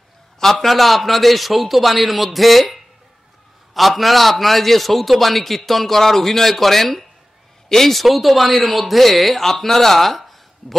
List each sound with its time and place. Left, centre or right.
0.4 s a man's voice: centre
3.7 s a man's voice: centre
8.0 s a man's voice: centre